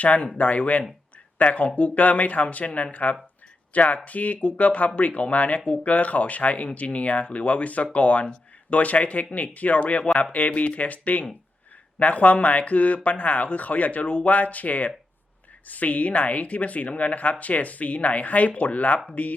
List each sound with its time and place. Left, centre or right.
0.0 s a woman's voice: left